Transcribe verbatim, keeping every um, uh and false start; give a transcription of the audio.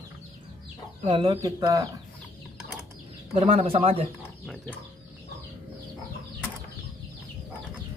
Lalu kita dari mana bersama aja? Aja.